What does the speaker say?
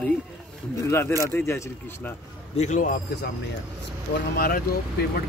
राधे राधे, जय श्री कृष्णा। देख लो आपके सामने है। और हमारा जो पेमेंट।